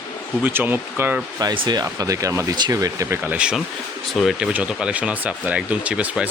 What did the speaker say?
খুবই চমৎকার প্রাইসে আপনাদেরকে আমরা দিচ্ছি রেড টেপের collection. So red টেপের যত কালেকশন আছে আপনারা একদম চিপেস্ট প্রাইস।